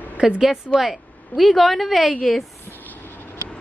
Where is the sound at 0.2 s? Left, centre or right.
Right.